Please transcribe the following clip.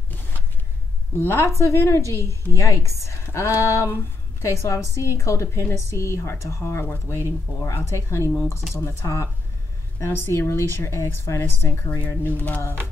Lots of energy. Yikes. Okay, so I'm seeing codependency, heart to heart, worth waiting for. I'll take honeymoon because it's on the top. And I'm seeing release your ex, finances and career, new love.